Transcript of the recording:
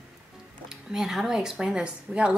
Man, how do I explain this? We got a